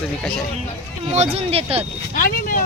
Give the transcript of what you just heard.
तुम्ही कशा आहे. मोजून देतात.